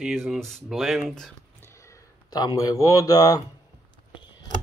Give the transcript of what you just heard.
Seasons Blend. Tamo je voda.